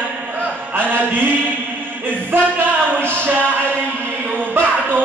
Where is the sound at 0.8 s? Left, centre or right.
Right.